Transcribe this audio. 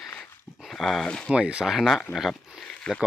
ห้วยสาธารณะนะครับ แล้วก็